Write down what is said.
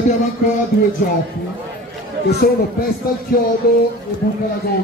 Abbiamo ancora due giochi che sono Pesta al chiodo e Buca la gomma.